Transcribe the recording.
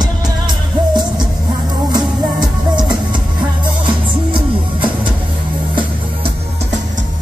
I know you like me, I know you too.